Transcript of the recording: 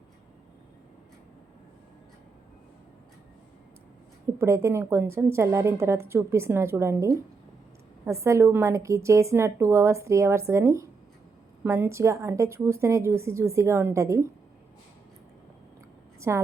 ఇప్పుడైతే నేను కొంచెం చల్లారిన తర్వాత చూపిస్తున్నా చూడండి. అసలు మనకి చేసిన 2 అవర్స్ 3 అవర్స్ కానీ మంచిగా అంటే చూస్తేనే జ్యూసీ జ్యూసీగా ఉంటుంది. చాలా.